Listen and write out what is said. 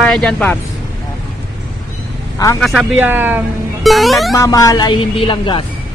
Kaya dyan, Paps. Ang kasabihang ang nagmamahal ay hindi lang gas.